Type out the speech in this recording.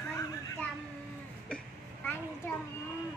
Panjang. Panjang.